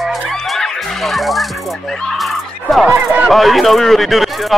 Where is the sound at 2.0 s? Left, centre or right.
Centre.